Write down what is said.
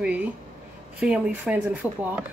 Family, friends, and football.